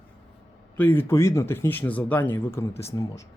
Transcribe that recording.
То і відповідно технічне завдання і виконатись не може.